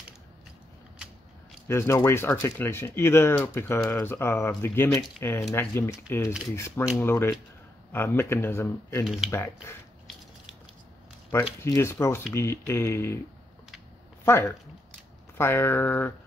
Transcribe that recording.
There's no waist articulation either because of the gimmick, and that gimmick is a spring-loaded mechanism in his back. But he is supposed to be a fire.